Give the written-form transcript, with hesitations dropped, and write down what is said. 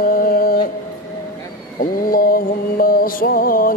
Allahumma.